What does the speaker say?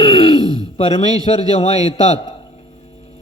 परमेश्वर जेव्हा येतात.